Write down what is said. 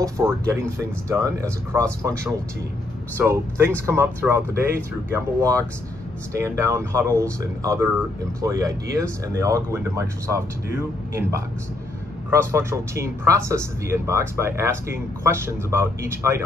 For getting things done as a cross-functional team. So things come up throughout the day through Gemba walks, stand-down huddles, and other employee ideas, and they all go into Microsoft To Do inbox. Cross-functional team processes the inbox by asking questions about each item.